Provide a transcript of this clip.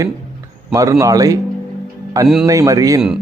மறுநாளை அன்னை மரியின்